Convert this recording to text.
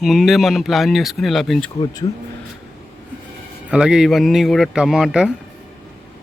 ముందే మనం ప్లాన్ చేసుకుని ఇలా పెంచుకోవచ్చు. అలాగే ఇవన్నీ కూడా టమాటా.